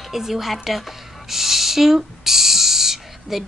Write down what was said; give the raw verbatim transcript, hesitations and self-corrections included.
Is you have to shoot the